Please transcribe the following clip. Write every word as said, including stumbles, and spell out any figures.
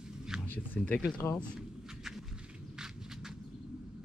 Mache ich jetzt den Deckel drauf.